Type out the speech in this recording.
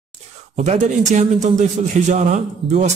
وبعد الانتهاء من تنظيف الحجارة بواسطة.